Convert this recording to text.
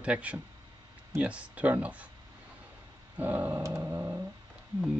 Protection. Yes, turn off.